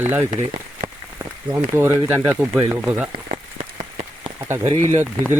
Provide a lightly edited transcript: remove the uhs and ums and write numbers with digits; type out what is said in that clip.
इकडे तो आमचो रवी तांब्याचो बैल हो बघा. आता घरी इलत भिजलो.